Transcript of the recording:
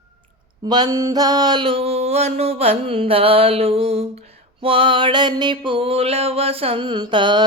బంధాలు అనుబంధాలు వాడని పూల వసంతాలు.